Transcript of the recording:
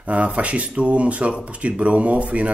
Fašistů musel opustit Broumov, jinak.